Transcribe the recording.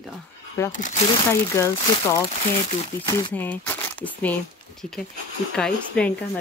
बड़ा खूबसूरत सा ये गर्ल्स के टॉप हैं, 2 पीसेस हैं इसमें, ठीक है। ये काइट्स ब्रांड का।